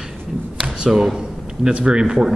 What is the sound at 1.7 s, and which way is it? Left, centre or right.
Speech, right.